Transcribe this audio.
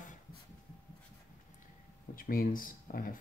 Which means I have